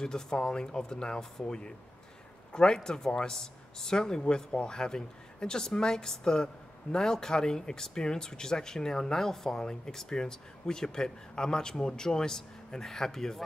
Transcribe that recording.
Do the filing of the nail for you. Great device, certainly worthwhile having, and just makes the nail cutting experience, which is actually now nail filing experience with your pet, a much more joyous and happy event.